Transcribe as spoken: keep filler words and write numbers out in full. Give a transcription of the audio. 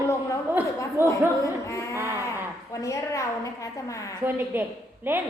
ลงแล้วรู้สึกว่าสวยขึ้นอ่า อ่า วันนี้เรานะคะจะมา ชวนเด็กๆเล่น